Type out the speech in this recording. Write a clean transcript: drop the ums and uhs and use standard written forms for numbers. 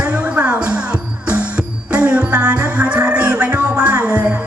รู้หรือเปล่า ถ้าลืมตานะพาชาตรีไปนอกบ้านเลย